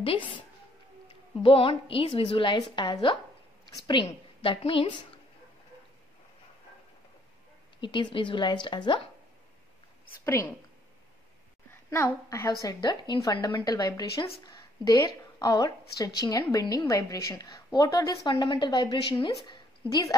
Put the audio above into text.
This bond is visualized as a spring. That means it is visualized as a spring. Now I have said that in fundamental vibrations there are stretching and bending vibration. What are these fundamental vibration means? These